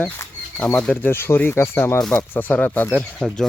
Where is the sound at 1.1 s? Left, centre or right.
Left.